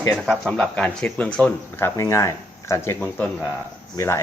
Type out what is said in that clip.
เคนะครับสำหรับการเช็คเบื้องต้นนะครับง่ายๆ การเช็คเบื้องต้น เวลา